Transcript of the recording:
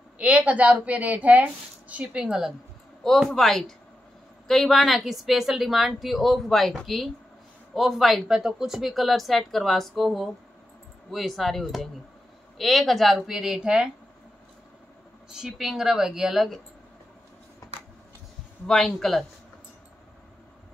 1000 रुपये रेट है, शिपिंग अलग। ऑफ वाइट, कई बाणा की स्पेशल डिमांड थी ऑफ वाइट की। ऑफ वाइट पर तो कुछ भी कलर सेट करवा सको हो, वो ये सारे हो जाएंगे। 1000 रुपये रेट है, शिपिंग रहेगी अलग। Wine colour.